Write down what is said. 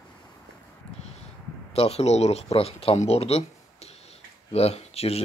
Daxil oluruq, bura tambordur və giririk.